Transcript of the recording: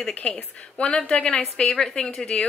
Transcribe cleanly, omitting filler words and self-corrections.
The case. One of Doug and I's favorite thing to do